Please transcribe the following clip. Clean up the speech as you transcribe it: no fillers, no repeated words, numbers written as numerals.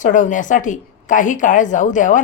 सोडवण्यासाठी काही काळ जाऊ द्यावा.